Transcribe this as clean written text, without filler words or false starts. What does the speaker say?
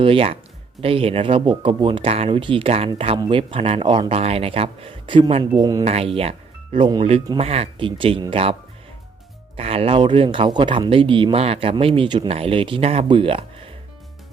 ยอะได้เห็นระบบกระบวนการวิธีการทำเว็บพนันออนไลน์นะครับ คือมันวงในอ่ะลงลึกมากจริงๆครับ การเล่าเรื่องเขาก็ทำได้ดีมากครับไม่มีจุดไหนเลยที่น่าเบื่อ